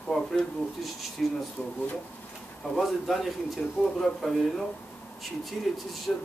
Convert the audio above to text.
По апрель 2014 года по базе данных Интерпола было проверено 4000.